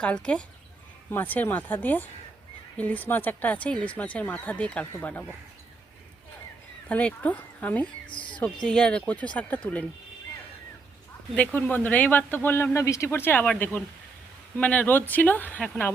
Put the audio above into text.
কালকে মাছের মাথা দিয়ে, ইলিশ মাছ একটা আছে, ইলিশ মাছের মাথা দিয়ে কালকে বানাবো। তাহলে একটু আমি সবজি আর কচু শাকটা তুলে নিই। দেখুন বন্ধুরা, এইবার তো বললাম না বৃষ্টি পড়ছে, আবার দেখুন মানে রোদ ছিল, এখন আবার।